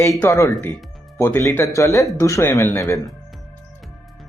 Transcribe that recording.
এই তরলটি প্রতি লিটার জলে 200 ml নেবেন।